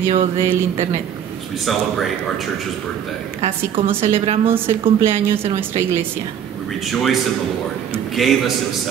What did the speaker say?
Del internet. As we celebrate our church's birthday. Así como celebramos el cumpleaños de nuestra iglesia. We rejoice in the Lord who gave us himself.